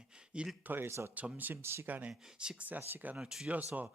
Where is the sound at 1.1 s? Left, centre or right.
Right.